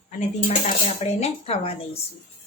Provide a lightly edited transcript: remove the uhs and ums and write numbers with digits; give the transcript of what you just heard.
અને ધીમા તાપે આપણે એને થવા દઈશું.